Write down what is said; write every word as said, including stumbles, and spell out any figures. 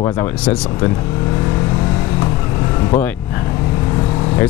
Otherwise I would have said something. But there's